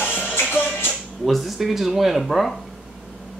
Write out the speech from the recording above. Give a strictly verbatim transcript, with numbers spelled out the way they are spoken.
Was this nigga just wearing a bra?